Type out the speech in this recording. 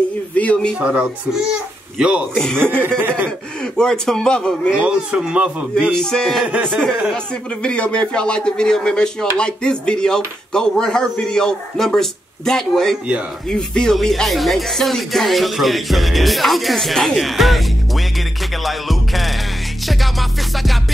You feel me? Shout out to the Yorks, man. Word to mother, man. Word to mother, B. You know what I'm saying? That's it for the video, man. If y'all like the video, man, make sure y'all like this video. Go run her video numbers that way. Yeah. You feel me? Hey, man, Shelly Gang. Shelly Gang. We out this thing. We'll get it kicking like Liu Kang. Check out my fist, I got.